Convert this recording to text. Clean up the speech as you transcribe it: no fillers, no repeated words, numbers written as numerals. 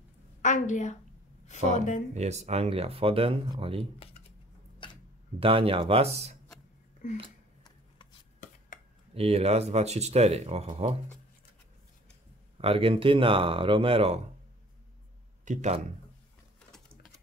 Anglia. Foden. Jest Anglia, Foden, Oli. Dania, Wass. I raz, dwa, trzy, cztery. Ohoho. Argentyna, Romero. Titan.